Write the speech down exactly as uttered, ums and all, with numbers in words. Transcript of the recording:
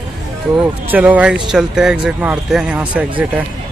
तो चलो गाइस चलते हैं, एग्जिट मारते हैं, यहाँ से एग्जिट है।